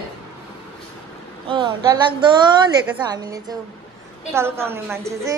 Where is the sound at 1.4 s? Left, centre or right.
Centre.